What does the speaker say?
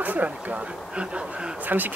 라니까. 상식.